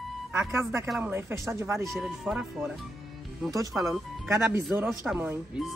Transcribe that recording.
A casa daquela mulher infestada de varejeira de fora a fora. Não tô te falando. Cada besouro aos tamanhos.